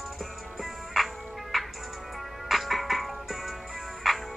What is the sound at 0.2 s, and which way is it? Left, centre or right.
Music, centre.